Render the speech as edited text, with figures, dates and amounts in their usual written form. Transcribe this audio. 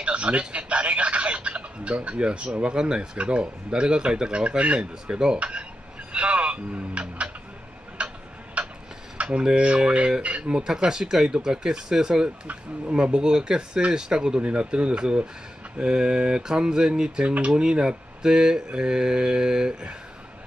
それって誰が書いたの？いや、わかんないですけど、誰が書いたかわかんないんですけど、うん。ほんで、もう高志会とか結成され、まあ僕が結成したことになってるんですけど、完全に天狗になって、